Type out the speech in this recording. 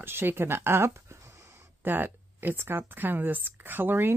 Shaken up, that it's got kind of this coloring.